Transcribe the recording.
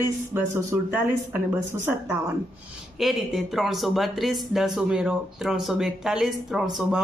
247 અને 257. એ રીતે 332, 10 ઉમેરો 342, 352.